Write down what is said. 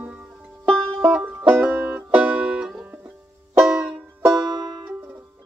(no speech)